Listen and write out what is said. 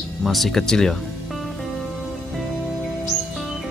Masih kecil ya.